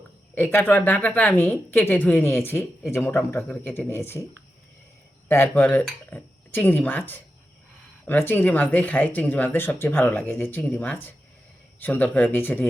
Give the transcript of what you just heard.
এই কাটোয়ার ডাঁটাটা আমি কেটে ধুয়ে নিয়েছি, এই যে মোটা মোটা করে কেটে নিয়েছি। তারপর চিংড়ি মাছ, আমরা চিংড়ি মাছ দিয়ে খাই, চিংড়ি মাছ দিয়ে সবচেয়ে ভালো লাগে যে চিংড়ি মাছ সুন্দর করে বেছে ধুয়ে।